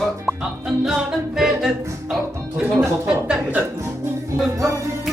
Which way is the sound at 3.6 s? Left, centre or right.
Right.